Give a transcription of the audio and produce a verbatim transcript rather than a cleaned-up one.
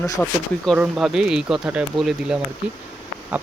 সতর্কীকরণভাবে এই কথাটা বলে দিলাম আর কি।